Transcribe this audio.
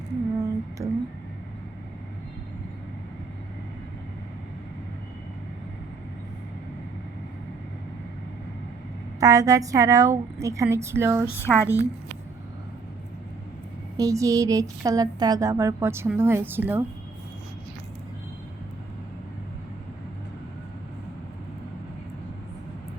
তো তাগা ছাড়াও এখানে ছিল শাড়ি। এই যে রেড কালার তাগা আমার পছন্দ হয়েছিল।